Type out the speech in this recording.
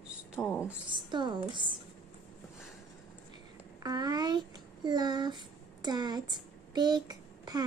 Stalls. Stalls. I love that big.